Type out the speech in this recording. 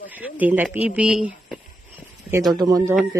Tinda PB, Ate Dol Domondon.